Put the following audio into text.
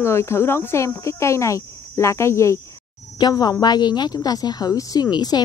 Người thử đoán xem cái cây này là cây gì. Trong vòng 3 giây nhé, chúng ta sẽ thử suy nghĩ xem.